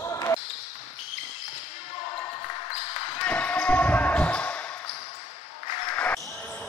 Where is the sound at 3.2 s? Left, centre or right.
Centre.